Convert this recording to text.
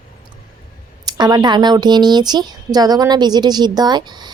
আবার ঢাকনা উঠিয়ে নিয়েছি যতক্ষণ না বিচিটি সিদ্ধ হয়।